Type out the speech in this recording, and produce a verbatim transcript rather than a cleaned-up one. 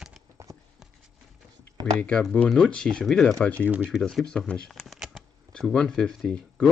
We got Bonucci, schon wieder der falsche Juve-Spieler, das gibt's doch nicht. To one fifty.